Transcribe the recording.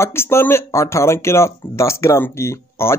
पाकिस्तान में 18 कैरेट 10 ग्राम की आज।